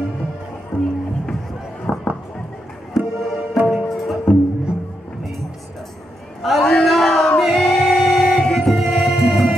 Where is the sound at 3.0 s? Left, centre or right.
Centre.